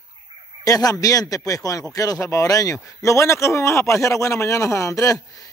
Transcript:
Es ambiente, pues, con el coquero salvadoreño. Lo bueno es que fuimos a pasear a Buena Mañana San Andrés.